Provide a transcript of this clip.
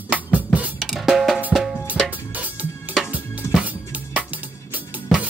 (no speech)